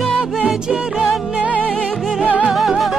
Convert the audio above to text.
Cabellera negra.